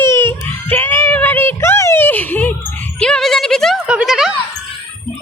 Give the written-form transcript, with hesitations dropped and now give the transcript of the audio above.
ট্রেনের বাড়ি কই? কিভাবে জানি বিতু কবিতাটা?